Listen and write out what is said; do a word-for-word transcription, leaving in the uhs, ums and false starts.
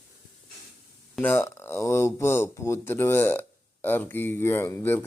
വകുപ്പ് ഉത്തരവ് ഇറക്കിയിരിക്കുകയാണ്. ദീർഘ.